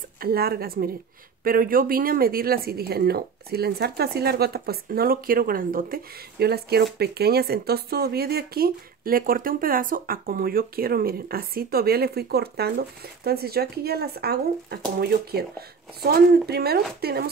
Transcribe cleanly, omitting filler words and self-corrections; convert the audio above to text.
Largas, miren. Pero yo vine a medirlas y dije, no, si la ensarto así largota, pues no lo quiero grandote. Yo las quiero pequeñas. Entonces todavía de aquí le corté un pedazo a como yo quiero, miren. Así todavía le fui cortando. Entonces yo aquí ya las hago a como yo quiero. Primero tenemos